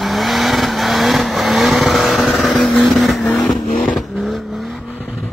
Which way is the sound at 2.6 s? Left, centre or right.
Centre.